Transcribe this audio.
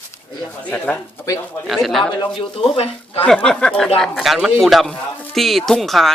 เสร็จแล้ว ไป เสร็จแล้ว ไปลง YouTube ไปการมัดปูดำ การมัดปูดำที่ทุ่งคา